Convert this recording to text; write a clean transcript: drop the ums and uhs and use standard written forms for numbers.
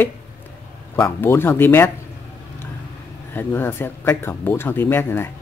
Khoảng 4 cm. Chúng ta sẽ cách khoảng 4 cm này này.